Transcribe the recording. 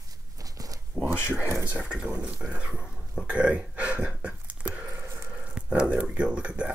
Wash your hands after going to the bathroom. Okay. And there we go. Look at that.